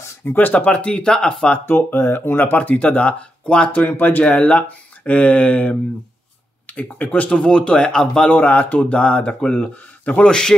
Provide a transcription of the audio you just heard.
In questa partita ha fatto una partita da 4 in pagella, e questo voto è avvalorato da quello